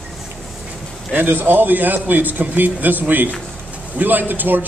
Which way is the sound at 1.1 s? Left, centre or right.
Right.